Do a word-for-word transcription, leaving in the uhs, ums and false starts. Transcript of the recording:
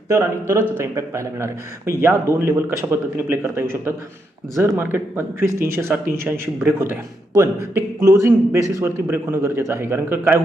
तर आणि तरच त्याचा इम्पॅक्ट पाहायला मिळणार आहे. मग या दोन लेवल कशा पद्धतीने प्ले करता येऊ शकतात? जर मार्केट पंचवीस तीनशे साठ तीनशे ऐंशी ब्रेक होत आहे, पण ते क्लोजिंग बेसिसवरती ब्रेक होणं गरजेचं आहे, कारण का काय?